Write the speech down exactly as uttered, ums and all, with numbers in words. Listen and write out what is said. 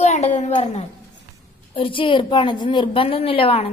വേണ്ടതെന്ന് പറഞ്ഞാൽ ഒരു ചീർപ്പാണ്. ഇത് നിർബന്ധമൊന്നുമില്ല വേണം.